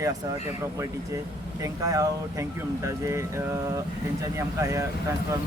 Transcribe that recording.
आसा ते प्रॉपर्टीचे, तांकांय हांव thank you म्हणटा, जे तेंच्यांनी आमकां हे ट्रान्सफॉर्मर.